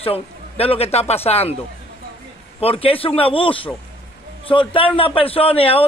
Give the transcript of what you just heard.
De lo que está pasando, porque es un abuso. Soltar a una persona y a